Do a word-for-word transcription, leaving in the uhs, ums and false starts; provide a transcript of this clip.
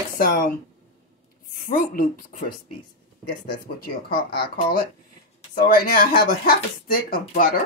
Some Froot Loops Krispies. I guess that's what you call I call it. So right now I have a half a stick of butter.